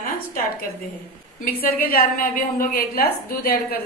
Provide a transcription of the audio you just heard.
Start करते हैं। Mixer के जार में अभी हम लोग 1 ग्लास दूध ऐड कर।